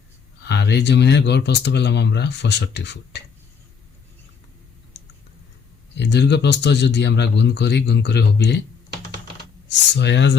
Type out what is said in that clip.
আর এই জমিনের গড় প্রস্থ পেলাম আমরা 65 ফুট। এই দৈর্ঘ্য প্রস্থ যদি আমরা গুণ করি, গুণ করে হবে 6000।